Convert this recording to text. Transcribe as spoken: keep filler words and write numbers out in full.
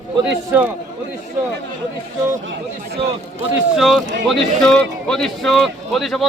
পঁচিশশো পঁচিশশো পঁচিশশো পঁচিশশো পঁচিশশো পঁচিশশো পঁচিশশো পঁচিশশো।